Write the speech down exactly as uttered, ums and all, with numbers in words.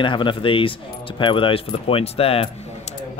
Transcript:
Gonna have enough of these to pair with those for the points there.